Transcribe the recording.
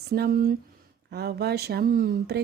అవశం.